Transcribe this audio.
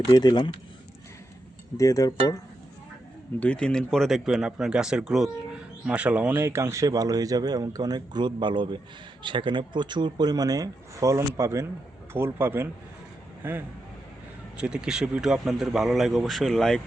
দিয়ে দিলাম। দিয়ে দেওয়ার পর 2-3 দিন পরে দেখবেন আপনার গাছের গ্রোথ মাশাআল্লাহ অনেকাংশে ভালো হয়ে যাবে এবং অনেক গ্রোথ ভালো হবে। সেখানে প্রচুর পরিমাণে ফলন পাবেন, ফুল পাবেন। হ্যাঁ, যদি কৃষি ভিডিও আপনাদের ভালো লাগে অবশ্যই লাইক।